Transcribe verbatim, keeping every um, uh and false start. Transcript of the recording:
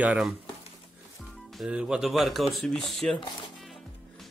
Jaram. Ładowarka oczywiście.